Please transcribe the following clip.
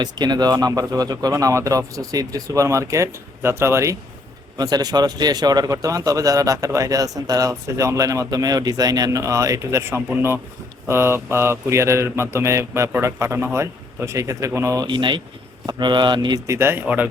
স্ক্রিনে দেওয়া নাম্বার যোগাযোগ করবেন। আমাদের অফিস হচ্ছে ইদ্রিস সুপার মার্কেট, যাত্রাবাড়ি। এবং চাইলে সরাসরি এসে অর্ডার করতে পারেন। তবে যারা ঢাকার বাইরে আছেন তারা হচ্ছে যে অনলাইনের মাধ্যমে design and A to Z সম্পূর্ণ কুরিয়ারের মাধ্যমে প্রোডাক্ট পাঠানো হয়। তো সেই ক্ষেত্রে কোনো ই নাই, আপনারা নিজ দ্বিধায় অর্ডার।